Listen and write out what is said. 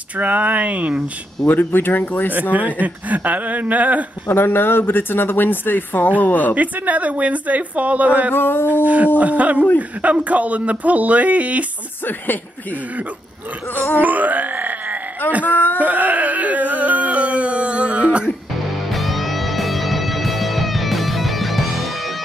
Strange. What did we drink last night? I don't know. I don't know, but it's another Wednesday follow-up. It's another Wednesday follow-up. Oh, I'm calling the police. I'm so happy. Oh no!